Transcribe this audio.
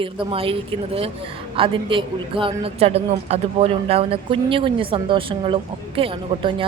തീർന്നമായിരിക്കുന്നത്. അതിന്റെ ഉദ്ഘാടന ചടങ്ങും അതുപോലെ ഉണ്ടാവുന്ന കുഞ്ഞു കുഞ്ഞു സന്തോഷങ്ങളും ഒക്കെയാണ് കേട്ടോ ഞാൻ.